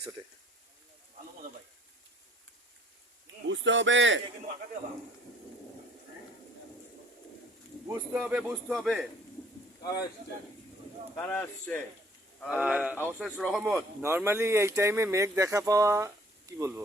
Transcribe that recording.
রিসোর্টে। বুঝতে হবে, বুঝতে হবে, বুঝতে হবে। কারা আসছে? অশেষ রহমত। নর্মালি এই টাইমে মেঘ দেখা পাওয়া কি বলবো।